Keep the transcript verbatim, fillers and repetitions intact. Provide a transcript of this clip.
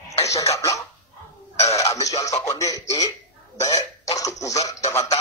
Un chèque à blanc euh, à monsieur. Alpha Condé et ben, porte ouverte davantage.